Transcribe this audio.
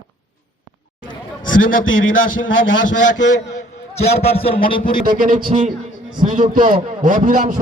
শ্রীমতী রীনা সিংহ মহাশয়াকে chairperson Manipuri ডেকে নিচ্ছি শ্রীযুক্ত অভিরাম।